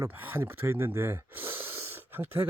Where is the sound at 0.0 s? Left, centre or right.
Right.